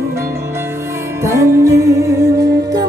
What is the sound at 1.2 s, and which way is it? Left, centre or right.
Music, centre.